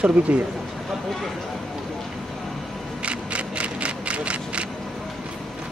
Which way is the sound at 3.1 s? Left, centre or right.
Right.